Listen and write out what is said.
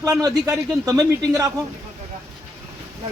Plan અધિકારી કે તમે મીટિંગ રાખો.